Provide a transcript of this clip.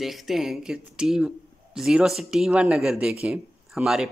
देखते हैं कि T0 से T1 अगर देखें हमारे।